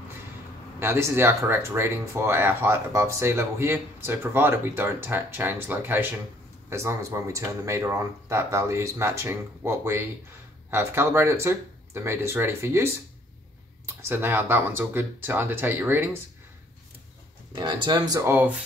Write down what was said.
Now this is our correct reading for our height above sea level here. So provided we don't change location, as long as when we turn the meter on, that value is matching what we have calibrated it to, the meter's ready for use. So now that one's all good to undertake your readings. Now in terms of